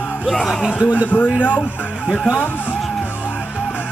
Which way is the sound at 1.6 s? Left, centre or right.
Left.